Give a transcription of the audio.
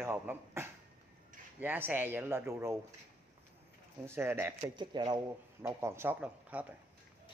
Hồn lắm. Giá xe giờ nó lên rù rù. Những xe đẹp xe chất giờ đâu đâu còn sót đâu, hết rồi.